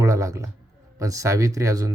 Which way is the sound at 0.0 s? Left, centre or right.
Centre.